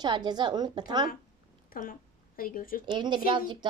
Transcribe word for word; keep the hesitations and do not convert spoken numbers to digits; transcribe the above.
Çağıracağız ha, unutma, tamam. Tamam. Tamam. Hadi görüşürüz. Evinde birazcık daha.